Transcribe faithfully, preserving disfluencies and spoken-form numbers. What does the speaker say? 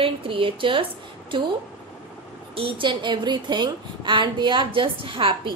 Creatures to each and everything, and they are just happy.